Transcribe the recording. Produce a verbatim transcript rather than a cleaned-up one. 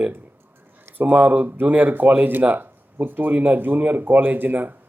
ಇದ್ವಿ. ಸುಮಾರು ಜೂನಿಯರ್ ಕಾಲೇಜಿನ, ಪುತ್ತೂರಿನ ಜೂನಿಯರ್ ಕಾಲೇಜಿನ.